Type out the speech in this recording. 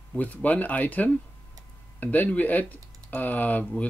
with one item, and then we add